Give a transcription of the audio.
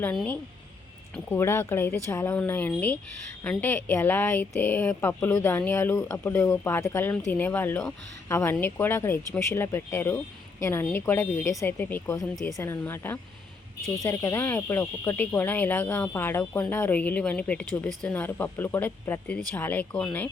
అన్నీ కూడా అక్కడైతే చాలా ఉన్నాయండి. అంటే ఎలా అయితే పప్పులు ధాన్యాలు అప్పుడు పాతకాలం తినేవాళ్ళు అవన్నీ కూడా అక్కడ ఎగ్జిబిషన్లో పెట్టారు. నేను అన్నీ కూడా వీడియోస్ అయితే మీకోసం తీసాను అనమాట. చూసారు కదా, ఇప్పుడు ఒక్కొక్కటి కూడా ఇలాగా పాడవకుండా రొయ్యలు ఇవన్నీ పెట్టి చూపిస్తున్నారు. పప్పులు కూడా ప్రతిదీ చాలా ఎక్కువ ఉన్నాయి.